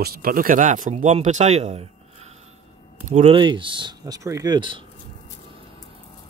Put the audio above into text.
But look at that, from one potato. What are these? That's pretty good.